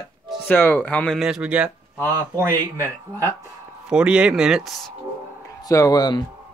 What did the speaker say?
So, how many minutes we got? 48 minutes left. 48 minutes. So,